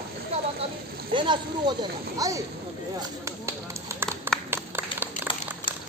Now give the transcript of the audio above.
इसका बाद अभी देना शुरू हो जाएगा। आई।